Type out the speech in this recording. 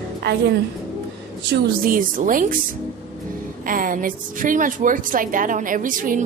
I can choose these links, and it pretty much works like that on every screen.